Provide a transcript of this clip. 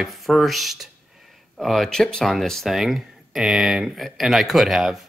First chips on this thing, and I could have.